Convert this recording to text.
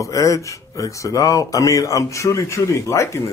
Edge, exit out. I mean, I'm truly, truly liking this.